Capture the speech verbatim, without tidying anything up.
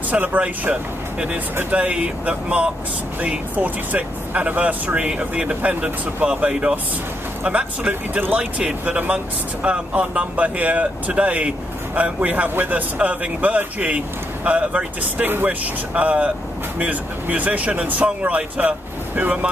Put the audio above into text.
Celebration. It is a day that marks the forty-sixth anniversary of the independence of Barbados. I'm absolutely delighted that amongst um, our number here today um, we have with us Irving Burgie, uh, a very distinguished uh, mus- musician and songwriter who, among